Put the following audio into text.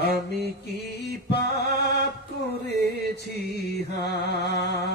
আমি কি পাপ করেছি?